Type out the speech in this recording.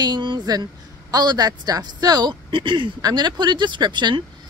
Things and all of that stuff. So I'm going to put a description.